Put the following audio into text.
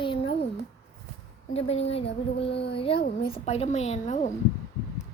นะผม มันจะเป็นยังไงเดี๋ยวไปดูกันเลยเนี่ยผมในสไปเดอร์แมนนะผม